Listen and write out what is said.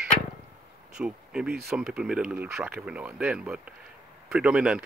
So maybe some people made a little track every now and then, but predominantly.